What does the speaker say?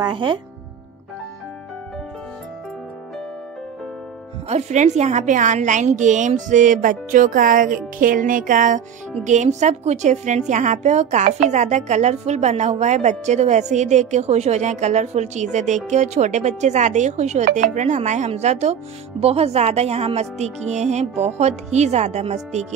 है। और फ्रेंड्स यहाँ पे ऑनलाइन गेम्स, बच्चों का खेलने का गेम सब कुछ है फ्रेंड्स यहाँ पे। और काफ़ी ज़्यादा कलरफुल बना हुआ है। बच्चे तो वैसे ही देख के खुश हो जाएं कलरफुल चीज़ें देख के, और छोटे बच्चे ज़्यादा ही खुश होते हैं फ्रेंड। हमारे हमज़ा तो बहुत ज़्यादा यहाँ मस्ती किए हैं, बहुत ही ज़्यादा मस्ती किए।